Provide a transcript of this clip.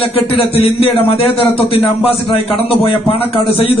കെട്ടിടത്തിൽ ഇന്ത്യയുടെ മതേതരത്വത്തിന്റെ അംബാസിഡറായി കടന്നുപോയ പാണക്കാട് സയ്യിദ്.